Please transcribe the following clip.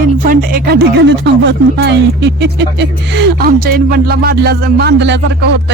Infant एका ठिकाणी थांबत नाही. आमच्या इन्फंटला बांधल्यासारखं होतंय.